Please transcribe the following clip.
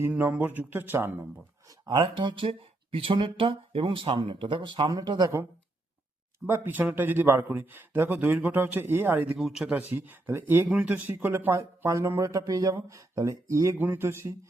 3 নম্বর যুক্ত 4 নম্বর। আর একটা হচ্ছে পিছনেরটা এবং সামনেরটা। দেখো সামনেরটা দেখো বা পিছনেরটা যদি বার করি, দেখো দৈর্ঘ্যটা হচ্ছে এ আর এদিকে উচ্চতা সি, তাহলে এ গুণিত সি করলে 5 নম্বরেরটা পেয়ে যাবো। তাহলে এ গুণিত সি।